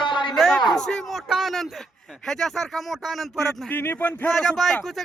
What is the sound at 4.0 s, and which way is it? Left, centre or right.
Speech, left.